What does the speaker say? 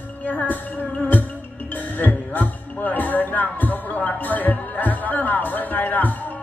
ยัก นี่ครับเมื่อยเลยนั่งนพรหัสก็เห็นแล้วครับอ้าวว่าไงล่ะ